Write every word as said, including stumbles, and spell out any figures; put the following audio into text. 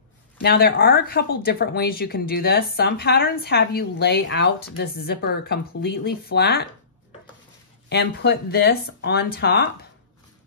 Now there are a couple different ways you can do this. Some patterns have you lay out this zipper completely flat and put this on top.